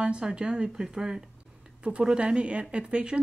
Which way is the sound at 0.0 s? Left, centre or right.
Centre.